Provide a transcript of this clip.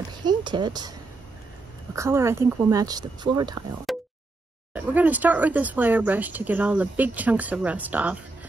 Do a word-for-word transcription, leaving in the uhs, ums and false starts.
Paint it a color I think will match the floor tile. We're gonna start with this wire brush to get all the big chunks of rust off.